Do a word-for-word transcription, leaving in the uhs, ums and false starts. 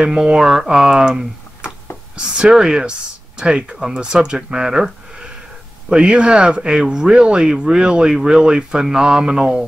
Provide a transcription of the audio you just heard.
A more um, serious take on the subject matter. But you have a really, really, really phenomenal.